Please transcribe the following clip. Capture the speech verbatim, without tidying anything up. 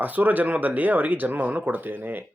ಅಸುರ ಜನ್ಮದಲ್ಲಿಯೇ ಅವರಿಗೆ ಜನ್ಮವನ್ನು ಕೊಡ್ತೇನೆ.